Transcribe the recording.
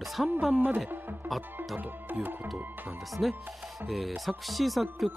3番まであったということなんですね。作詞作曲。